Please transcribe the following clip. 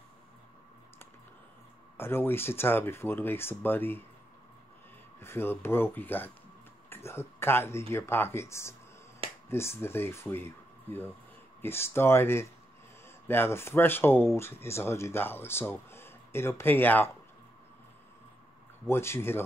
I don't waste your time if you want to make some money. If you're feeling broke, you got cotton in your pockets. This is the thing for you. You know, get started. Now the threshold is $100, so it'll pay out once you hit